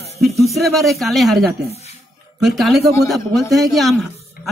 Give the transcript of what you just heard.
फिर दूसरे बार एक काले हार जाते हैं। फिर काले को बोलते हैं कि हम।